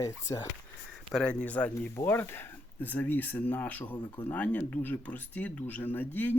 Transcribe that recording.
Передній, задній борт. Завіси нашого виконання дуже прості, дуже надійні.